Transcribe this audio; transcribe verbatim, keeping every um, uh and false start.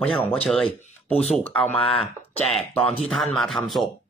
ไม่ใช่ของพ่อเชย ปู่สุขเอามาแจกตอนที่ท่านมาทำศพ